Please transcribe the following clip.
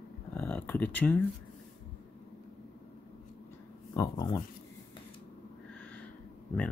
Kricketune. Oh, wrong one. Man.